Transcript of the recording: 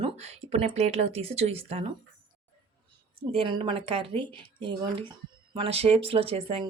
ఇప్పుడు నేను ప్లేట్లోకి తీసి చూపిస్తాను. ఇదేనండి మన కర్రీ. ఇదిగోండి మన షేప్స్లో చేసాం.